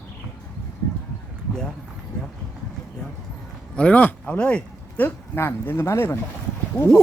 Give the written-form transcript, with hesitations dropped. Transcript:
เดี๋ยว เดี๋ยว เดี๋ยว เอาเลยเนาะ เอาเลย ตึก นั่น ดึงขึ้นมาเลยมัน อู้